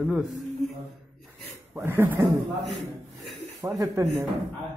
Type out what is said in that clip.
Luz. What happened? What happened, man?